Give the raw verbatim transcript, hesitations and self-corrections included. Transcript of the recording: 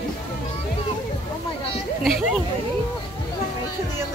Oh my gosh. Right to the